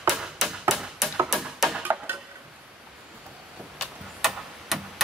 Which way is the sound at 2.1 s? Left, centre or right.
Right.